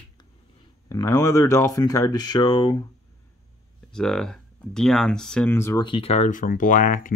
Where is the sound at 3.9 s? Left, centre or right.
Centre.